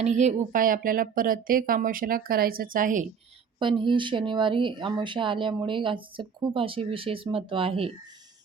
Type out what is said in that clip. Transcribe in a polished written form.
आणि हे उपाय आपल्याला प्रत्येक अमावस्येला करायचंच आहे, पण ही शनिवारी अमावस्या आल्यामुळे आज खूप असे विशेष महत्त्व आहे.